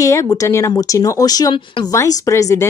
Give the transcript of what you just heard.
Ngutania na mũtino ũcio. Vice President.